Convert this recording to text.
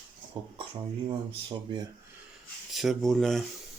Pokroiłem sobie cebulę.